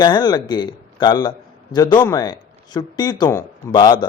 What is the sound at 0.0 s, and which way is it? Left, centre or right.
A man's voice, centre.